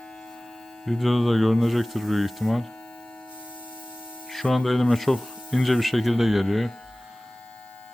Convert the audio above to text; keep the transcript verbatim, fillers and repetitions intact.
Videoda da görünecektir büyük ihtimal. Şu anda elime çok ince bir şekilde geliyor.